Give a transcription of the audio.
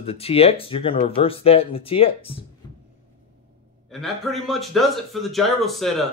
The TX, you're going to reverse that in the TX. And that pretty much does it for the gyro setup.